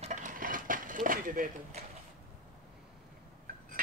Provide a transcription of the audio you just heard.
Kursi Tibetan.